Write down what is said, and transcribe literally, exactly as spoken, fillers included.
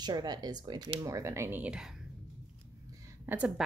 Sure, that is going to be more than I need. That's about